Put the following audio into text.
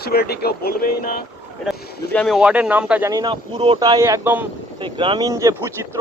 Municipality কেউ বলবেই না এটা, যদি আমি ওয়ার্ডের নামটা জানি না, পুরোটাই একদম সেই গ্রামীণ যে ভূচিত্র।